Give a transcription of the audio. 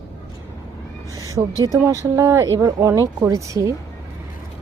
সবজি তো মাশাআল্লাহ এবার অনেক করেছি।